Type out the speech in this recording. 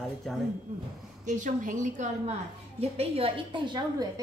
Ces zoo heev li ko li mas, yog peb yuav ib teg zaub lug.